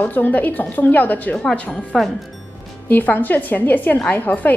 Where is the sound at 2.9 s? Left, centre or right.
Left.